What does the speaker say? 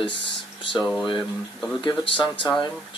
So I will give it some time.